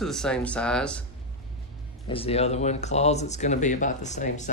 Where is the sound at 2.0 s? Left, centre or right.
Centre.